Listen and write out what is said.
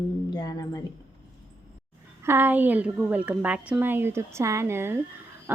ಜಾನಮನಿ. Hi ಎಲ್ರಿಗೂ, welcome back to my YouTube channel.